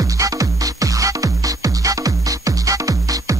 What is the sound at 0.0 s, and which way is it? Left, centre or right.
Music, right.